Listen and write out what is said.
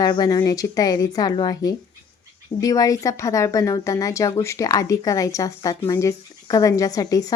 बनवण्याची तयारी चालू आहे. दिवाळीचा फराळ बनवताना ज्या गोष्टी आधी करायच्या असतात, म्हणजे करंजासाठी.